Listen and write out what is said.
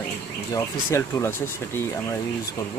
যে অফিসিয়াল টুল আছে সেটি আমরা ইউজ করব।